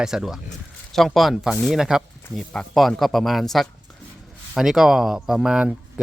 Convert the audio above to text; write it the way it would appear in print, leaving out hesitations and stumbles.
สะดวก ช่องป้อนฝั่งนี้นะครับนี่ปากป้อนก็ประมาณสัก อันนี้ก็ประมาณเกื